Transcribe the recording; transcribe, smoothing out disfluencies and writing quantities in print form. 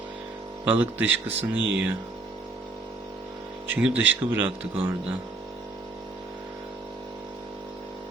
Balık dışkısını yiyor. Çünkü dışkı bıraktık orada.